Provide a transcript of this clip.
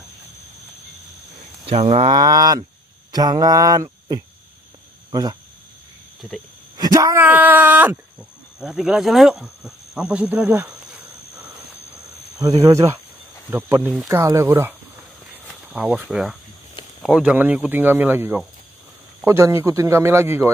Jangan. Jangan. Nggak usah. Cetek. Jangan. Udah tinggal aja lah yuk. Mampus itu lah dia. Udah tinggal aja lah. Udah pening kali aku udah. Awas kau ya. Kau jangan ngikutin kami lagi kau. Kau jangan ngikutin kami lagi kau.